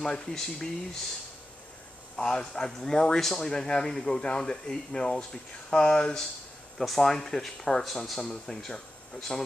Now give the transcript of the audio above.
My PCBs. I've more recently been having to go down to 8 mils because the fine pitch parts on some of the things are, some of